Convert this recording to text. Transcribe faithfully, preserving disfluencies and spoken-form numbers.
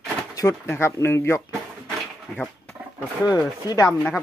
ชุดนะครับหนึ่งยก นะครับ ก็คือสีดำนะครับ